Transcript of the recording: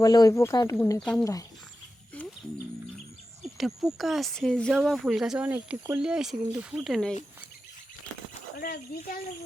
বলে ওই পোকা গুনে কামড়ায়। একটা পোকা আছে জবা ফুল গাছে, অনেকটি কলি আছে কিন্তু ফুটে নাই। ওরা বিকালে।